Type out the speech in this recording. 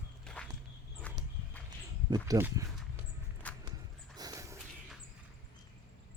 മുറ്റം.